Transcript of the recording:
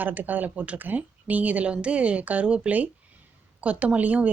காரத்துக்கு அதில் போட்டிருக்கேன். நீங்கள் இதில் வந்து கருவேப்பிலை, கொத்தமல்லியும்.